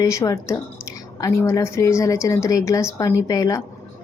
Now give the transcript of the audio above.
Fresh वाटतं आणि मला फ्रेश झाल्याच्यानंतर एक ग्लास पाणी प्यायला.